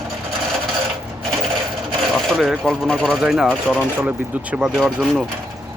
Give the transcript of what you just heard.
আসলে কল্পনা করা যায় না চরাঞ্চলে বিদ্যুৎ সেবা দেওয়ার জন্য।